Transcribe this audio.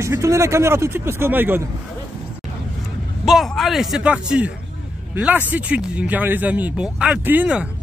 Je vais tourner la caméra tout de suite parce que oh my god. Bon, allez, c'est parti. Là, c'est tuning, hein, les amis. Bon, Alpine.